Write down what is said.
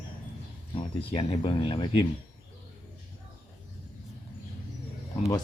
ว่าจะเขียนให้เบิ่งนี่แหละไม่พิมพ์ มันบ่